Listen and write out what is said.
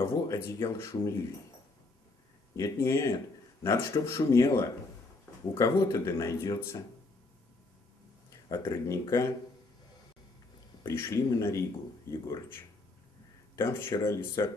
Кого одеяло шумливее? Нет-нет, надо, чтоб шумело. У кого-то да найдется. От родника пришли мы на Ригу, Егорыч. Там вчера лиса.